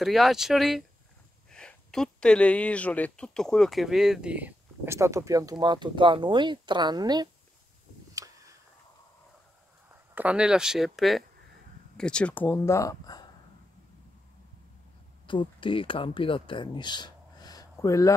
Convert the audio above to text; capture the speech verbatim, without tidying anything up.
Aceri, tutte le isole, tutto quello che vedi è stato piantumato da noi, tranne, tranne la siepe che circonda tutti i campi da tennis. Quella.